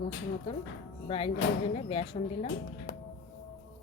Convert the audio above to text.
চামচের মতন বাইন্ডিংয়ের জন্য বেসন দিলাম।